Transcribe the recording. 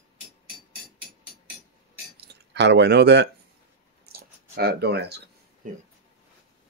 How do I know that? Don't ask.